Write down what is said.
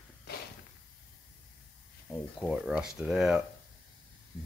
All quite rusted out.